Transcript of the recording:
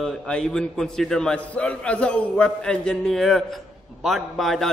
I even consider myself as a web engineer, but by the